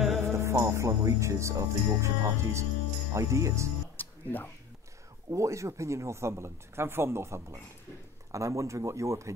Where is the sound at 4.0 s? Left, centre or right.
Left.